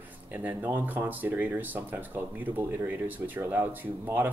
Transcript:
And then non-const iterators, sometimes called mutable iterators, which are allowed to